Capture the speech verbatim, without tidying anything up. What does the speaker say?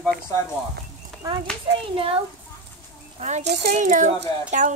By the sidewalk. Mom, just so you know. Mom, just so you know. Good job, Ash. That.